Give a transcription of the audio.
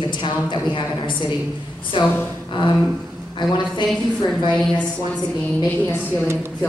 The talent that we have in our city. So I want to thank you for inviting us once again, making us feel